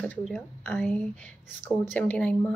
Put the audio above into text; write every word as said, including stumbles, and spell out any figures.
Kathuria. I scored seventy-nine marks.